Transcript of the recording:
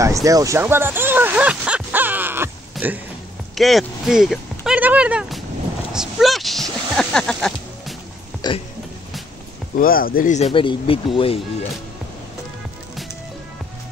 Guys, the ocean, guardate! Che figo! Guarda, guarda! Splash! Wow, there is a very big wave here.